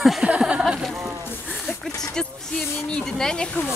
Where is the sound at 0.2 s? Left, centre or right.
Centre.